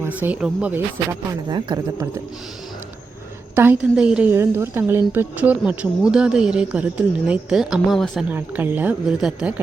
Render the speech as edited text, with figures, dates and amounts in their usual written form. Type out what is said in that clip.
அமாவாசை ரொம்பவே சிறப்பானதாக கருதப்படுது. தாய் தந்தையரை இழந்தோர் தங்களின் பெற்றோர் மற்றும் மூதாதையரை கருத்தில் நினைத்து அமாவாசை நாட்களில் விரதத்தை.